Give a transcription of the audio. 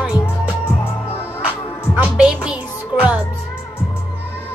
I'm baby scrubs.